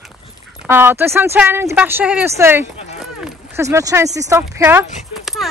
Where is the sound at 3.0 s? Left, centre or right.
Centre.